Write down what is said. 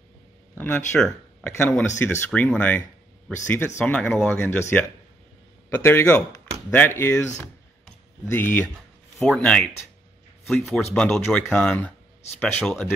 I'm not sure. I kind of want to see the screen when I receive it, so I'm not going to log in just yet. But there you go. That is the Fortnite Fleet Force Bundle Joy-Con Special Edition.